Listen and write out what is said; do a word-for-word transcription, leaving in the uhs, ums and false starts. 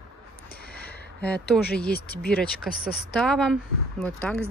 Тоже есть бирочка с составом. Вот так.